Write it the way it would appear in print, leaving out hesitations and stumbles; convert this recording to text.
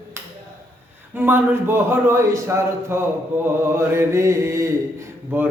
মানুষ বড়ই স্বার্থপর রে।